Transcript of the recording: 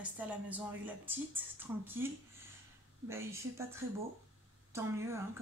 Rester à la maison avec la petite, tranquille. Ben, il fait pas très beau, tant mieux, hein.